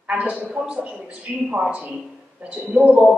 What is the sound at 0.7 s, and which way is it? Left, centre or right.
Speech, centre.